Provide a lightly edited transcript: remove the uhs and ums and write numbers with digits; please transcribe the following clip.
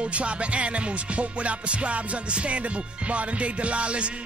Tribe of animals. Hope what I prescribe is understandable. Modern day Delilahs.